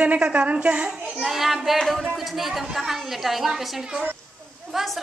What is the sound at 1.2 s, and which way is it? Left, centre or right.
A woman's voice, centre.